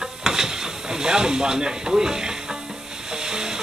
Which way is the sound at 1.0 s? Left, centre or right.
Centre.